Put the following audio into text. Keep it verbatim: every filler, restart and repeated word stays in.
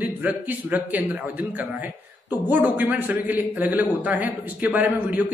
वर्ग किस वर्ग के अंदर आवेदन कर रहा है, तो वो डॉक्यूमेंट सभी के लिए अलग अलग होता है। तो इसके बारे में वीडियो की।